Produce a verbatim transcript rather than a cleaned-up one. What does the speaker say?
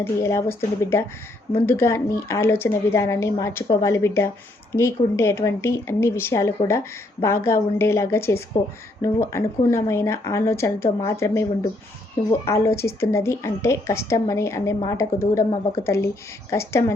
ఎలా వస్తుంది బిడ్డ? ముందుగా నీ ఆలోచన విధానాన్ని మార్చుకోవాలి బిడ్డ. నీకుండేటువంటి అన్ని విషయాలు కూడా బాగా ఉండేలాగా చేసుకో. నువ్వు అనుకూలమైన ఆలోచనలతో మాత్రమే ఉండు. నువ్వు ఆలోచిస్తున్నది అంటే కష్టం అని అనే మాటకు దూరం అవ్వకు తల్లి. కష్టం.